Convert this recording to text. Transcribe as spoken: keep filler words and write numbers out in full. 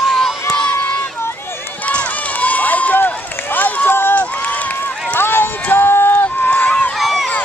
Weiter! Weiter! Weiter!